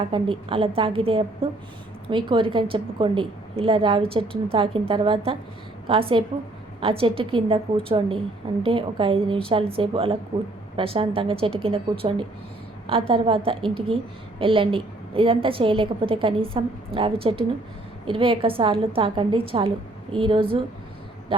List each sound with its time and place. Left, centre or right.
0.1 s a woman's voice: centre